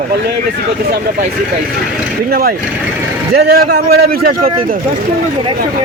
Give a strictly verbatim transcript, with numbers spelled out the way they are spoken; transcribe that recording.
লয়ে গেছি, কইতেছে আমরা পাইছি পাইছি। ঠিক না ভাই? যে যেরকম আমরা এটা বিশ্বাস করতে।